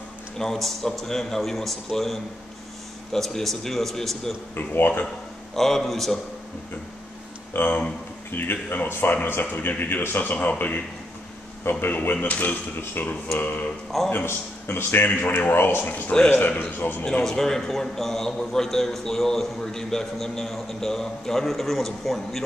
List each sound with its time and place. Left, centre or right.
0.4 s a man's voice: centre
4.6 s speech: left
5.0 s speech: centre
7.5 s speech: left
11.8 s a man's voice: left
13.0 s a man's voice: left
14.1 s speech: left
15.0 s a man's voice: left
16.1 s a man's voice: centre
16.8 s a man's voice: left
17.2 s a man's voice: centre